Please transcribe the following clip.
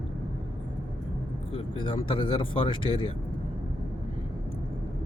ఇదంతా reserve forest area.